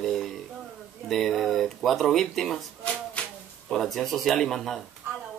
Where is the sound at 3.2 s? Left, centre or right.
Centre.